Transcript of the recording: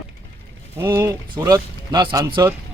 હું સુરતના સાંસદ.